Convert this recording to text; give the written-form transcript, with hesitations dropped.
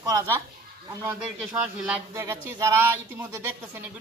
করা যায়। আপনাদেরকে সরাসরি লাইভ দেখাচ্ছি। যারা ইতিমধ্যে দেখতেছেন এই।